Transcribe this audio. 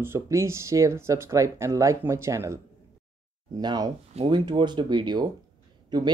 So please share, subscribe and like my channel. Now moving towards the video. To